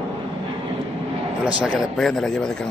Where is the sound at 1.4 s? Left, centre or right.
Centre.